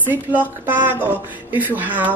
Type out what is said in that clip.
Ziploc bag, or if you have